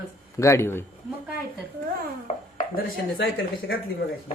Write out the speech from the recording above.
गाडी होय. मग काय तर. दर्शनने सायकल कशी घातली मग.